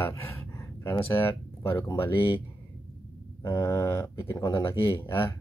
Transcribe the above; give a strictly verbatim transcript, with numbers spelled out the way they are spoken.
Karena saya baru kembali eh, bikin konten lagi ya.